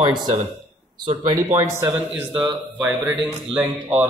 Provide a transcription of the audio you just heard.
So 20.7 is the vibrating length or